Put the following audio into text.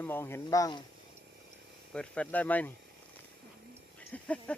มองเห็นบ้าง เปิดแฟลชได้ไหมนี่